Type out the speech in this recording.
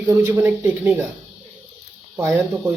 करूची पण एक टेक्निक हा. पायान तो.